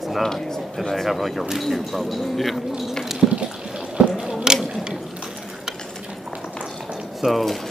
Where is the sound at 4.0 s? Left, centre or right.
Right.